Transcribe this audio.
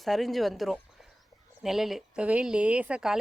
சரிஞ்சு வந்துடும் நிழல். இப்போ வெயில் லேசாக காலை.